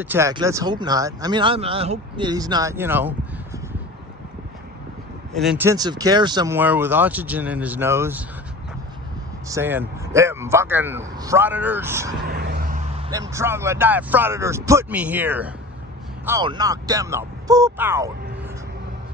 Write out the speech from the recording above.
Attack. Let's hope not. I mean, I hope he's not, you know, in intensive care somewhere with oxygen in his nose, saying, them fucking frauditors, them troglodyte frauditors put me here. I'll knock them the poop out.